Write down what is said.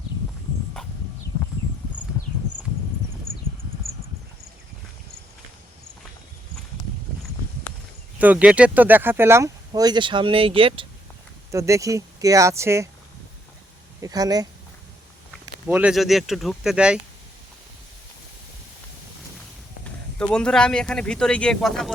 তো গেটের তো দেখা পেলাম, ওই যে সামনেই গেট। তো দেখি কে আছে এখানে, বলে যদি একটু ঢুকতে দেয়। তো বন্ধুরা, আমি এখানে ভিতরে গিয়ে কথা।